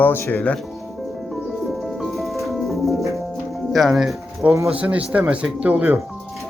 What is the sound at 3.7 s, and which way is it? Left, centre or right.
Speech, centre.